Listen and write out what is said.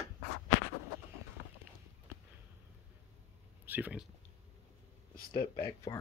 See if I can step back far.